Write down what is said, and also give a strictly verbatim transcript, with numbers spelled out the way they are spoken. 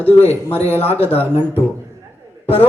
ಅದುವೇ ಮರೆಯಲಾಗದ ನಂಟು.